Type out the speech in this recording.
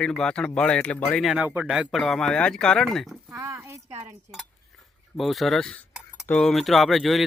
બાથણ બળે એટલે બળીને એના ઉપર ડાઘ પડવામાં આવે, આ જ કારણ ને? હા, એ જ કારણ છે. બહુ સરસ. તો મિત્રો, આપણે જોઈ.